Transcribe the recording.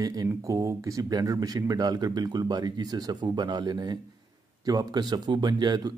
इनको किसी blender machine में डालकर बिल्कुल बारीकी से सफ़ूफ़ बना लेना है। जब आपका सफ़ूफ़ बन जाए तो